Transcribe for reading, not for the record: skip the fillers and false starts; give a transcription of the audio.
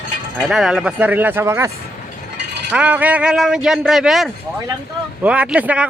Ayun na, lalabas na rin lang sa wakas. Ah, okay ka lang dyan, driver. Okay lang to. Oh, at least naka.